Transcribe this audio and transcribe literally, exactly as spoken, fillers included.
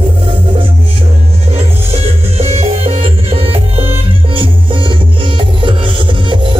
(no speech)